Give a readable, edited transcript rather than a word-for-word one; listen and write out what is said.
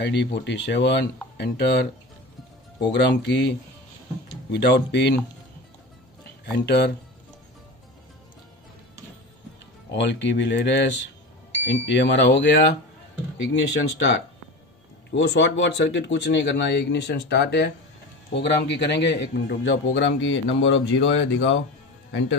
ID 47, enter, program key without pin, enter, all key will erase. ये हमारा हो गया। इग्निशन start, वो short board circuit कुछ नहीं करना, ये इग्निशन स्टार्ट है। प्रोग्राम की करेंगे, एक मिनट रुक जाओ। प्रोग्राम की नंबर ऑफ 0 है, दिखाओ, एंटर।